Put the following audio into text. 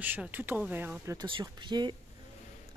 Tout en verre, un plateau sur pied.